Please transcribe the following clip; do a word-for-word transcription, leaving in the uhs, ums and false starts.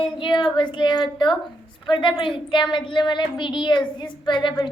जेव्हा बसले होतो स्पर्धा परीक्षा, त्यामधलं मला बी डी एस ही स्पर्धा परीक्षा.